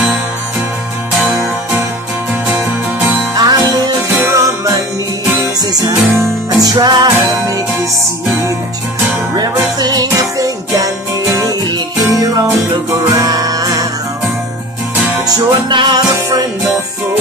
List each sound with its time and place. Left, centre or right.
3.3 s music: right
4.2 s music: right
5.6 s music: right
9.3 s music: right
15.2 s music: right